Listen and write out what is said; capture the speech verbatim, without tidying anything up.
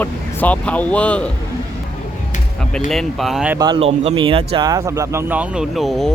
ซอฟต์พาวเวอร์ ทำเป็นเล่นไปบ้านลมก็มีนะจ๊ะสำหรับน้องๆ หนู